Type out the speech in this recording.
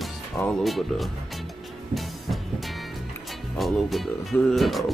All over the hood, all